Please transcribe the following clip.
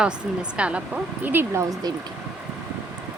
వస్తుంది స్కాలప్. ఇది బ్లౌజ్ దీనికి.